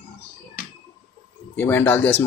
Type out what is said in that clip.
ये मैंने डाल दिया इसमें।